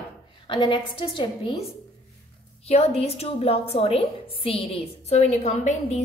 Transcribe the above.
And the next step is, here these two blocks are in series. So when you combine these